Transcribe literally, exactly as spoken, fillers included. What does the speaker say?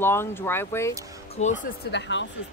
Long driveway closest to the house is.